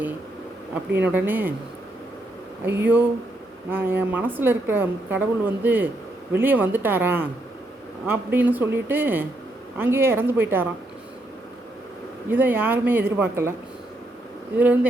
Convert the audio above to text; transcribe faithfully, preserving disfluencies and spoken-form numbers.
அப்படின்னு உடனே, ஐயோ நான் என் மனசில் இருக்கிற கடவுள் வந்து வெளியே வந்துட்டாரா அப்படின்னு சொல்லிட்டு அங்கேயே இறந்து போயிட்டாராம். இதை யாருமே எதிர்பார்க்கல. இதுலேருந்து.